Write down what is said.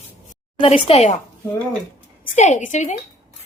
എന്താ, ഇഷ്ടായോ? ഇഷ്ടായോ കിഷവിന്?